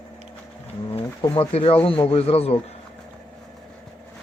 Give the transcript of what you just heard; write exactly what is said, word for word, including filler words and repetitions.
Ну, по матеріалу новий зразок.